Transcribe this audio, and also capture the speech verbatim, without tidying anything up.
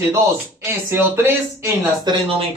dos S O tres en las tres nomenclaturas.